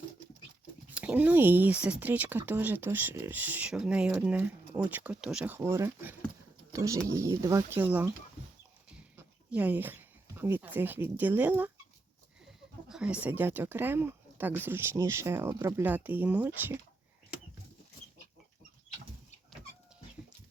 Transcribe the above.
Ну і її сестричка теж, що в неї одне очко теж хворе, теж її 2 кіла. Я їх від цих відділила. Хай сидять окремо, так зручніше обробляти їм очі.